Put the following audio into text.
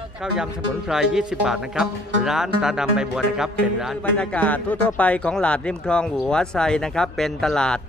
ข้าวยำสมุนไพร 20 บาทนะครับ ร้านตาดำใบบัวนะครับ เป็นร้านบรรยากาศทั่วๆไปของตลาดริมคลองหัวไซนะครับ เป็นตลาด